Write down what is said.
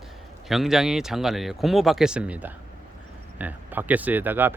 굉장히 장관을 고무 바켓스입니다. 예, 바켓스에다가.